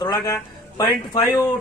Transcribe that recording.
ಅದ್ರೊಳಗ 0.5.